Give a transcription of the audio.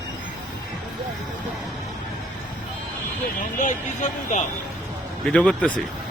Video করতেছি।